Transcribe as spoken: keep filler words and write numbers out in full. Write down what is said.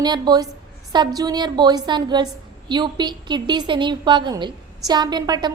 Junior boys, sub junior boys and girls, U P, kiddies എന്നീ വിഭാഗങ്ങളിൽ champion പട്ടം.